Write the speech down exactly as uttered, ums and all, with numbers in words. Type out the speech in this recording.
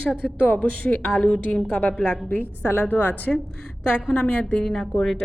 সাথে তো অবশ্যই আলু, ডিম, কাবাব লাগবেই, সালাদও আছে। তো এখন আমি আর দেরি না করে।